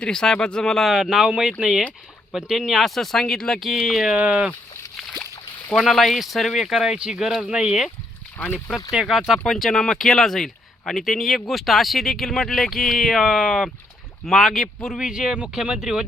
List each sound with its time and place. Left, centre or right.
0.0 s speech: centre
0.9 s speech: centre
3.6 s speech: centre
4.1 s speech: right
4.9 s a sound: centre
5.7 s speech: centre
8.4 s speech: left
8.9 s speech: centre
9.5 s speech: centre
14.9 s speech: centre